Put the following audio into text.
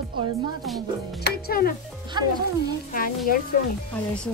얼마 정도예요? 7,000원. 한 송이? 아니, 10송이. 아, 10송이.